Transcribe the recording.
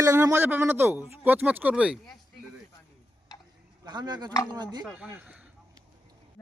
মজা পাবে না তো, কচমচ করবে। আমি।